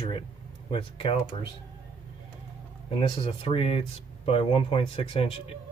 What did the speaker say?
It with calipers. And this is a 3/8 by 1.6 inch.